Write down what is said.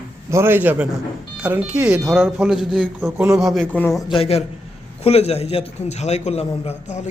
ধরাই যাবে না। কারণ কি, ধরার ফলে যদি কোনোভাবে কোনো জায়গার খুলে যায়, যে এতক্ষণ ঝালাই করলাম আমরা, তাহলে।